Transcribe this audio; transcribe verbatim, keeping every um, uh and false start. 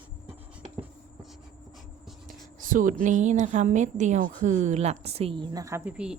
สูตรนี้นะคะเม็ดเดียวคือหลักสี่นะคะพี่ๆ